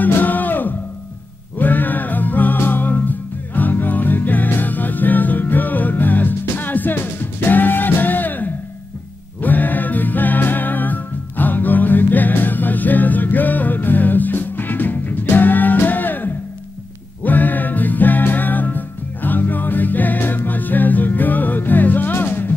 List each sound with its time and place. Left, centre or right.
0.0 s music: left